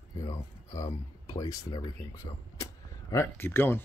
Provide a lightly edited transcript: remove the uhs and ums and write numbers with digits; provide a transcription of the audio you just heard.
you know, placed and everything. So, all right, keep going.